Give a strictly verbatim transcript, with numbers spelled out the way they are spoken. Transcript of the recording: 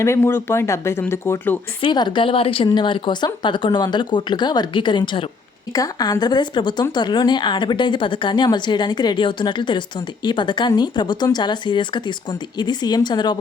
ఎనభై మూడు పాయింట్ డెబ్బై తొమ్మిది కోట్లు, ఎస్సీ వర్గాల వారికి చెందిన వారి కోసం పదకొండు వందల కోట్లుగా వర్గీకరించారు. ఇక ఆంధ్రప్రదేశ్ ప్రభుత్వం త్వరలోనే ఆడబిడ్డ నిధి పథకాన్ని అమలు చేయడానికి రెడీ అవుతున్నట్లు తెలుస్తుంది. ఈ పథకాన్ని ప్రభుత్వం చాలా సీరియస్గా తీసుకుంది. ఇది సీఎం చంద్రబాబు.